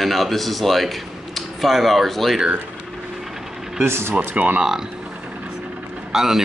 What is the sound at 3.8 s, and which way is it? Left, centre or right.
Speech, right.